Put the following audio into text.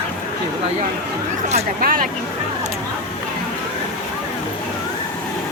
หิวอะไรยัง ออกจากบ้านแล้วกินข้าว